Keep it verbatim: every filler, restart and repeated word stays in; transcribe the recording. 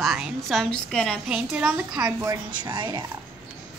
So I'm just gonna paint it on the cardboard and try it out.